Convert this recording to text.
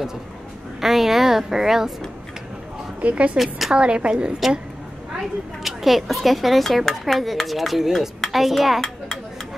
I know, for real. Good Christmas holiday presents, though. Okay, let's go finish our presents. Yeah, I do this. Oh, yeah.